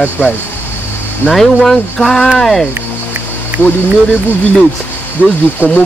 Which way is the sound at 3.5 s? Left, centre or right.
Right.